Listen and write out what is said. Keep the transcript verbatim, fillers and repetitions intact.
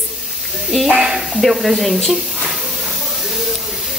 E deu pra gente.